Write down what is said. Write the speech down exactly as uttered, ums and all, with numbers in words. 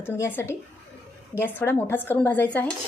परतून घ्यायसाठी गॅस थोडा मोठाच करून भाजायचा आहे.